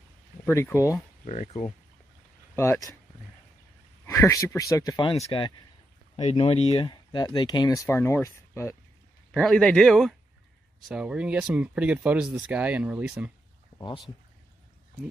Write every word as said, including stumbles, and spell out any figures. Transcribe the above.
Pretty cool. Very cool. But we're super stoked to find this guy. I had no idea that they came this far north, but apparently they do. So we're gonna get some pretty good photos of this guy and release him. Awesome.